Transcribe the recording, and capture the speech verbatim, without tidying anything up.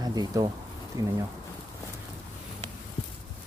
Dito, tingnan nyo.